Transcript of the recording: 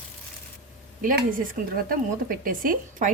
ఇలా వేసేసుకున్న తర్వాత మూత పెట్టేసి 5